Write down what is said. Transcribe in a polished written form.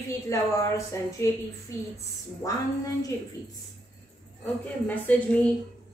Feet Lovers and JP Feets 1 and JP Feets. Okay, message me.